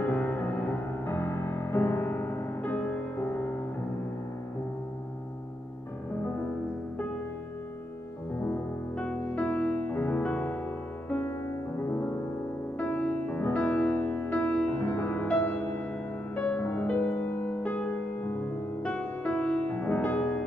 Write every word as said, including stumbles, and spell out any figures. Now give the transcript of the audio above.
(no speech)